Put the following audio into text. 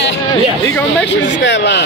Yeah, he gonna make sure the stat line.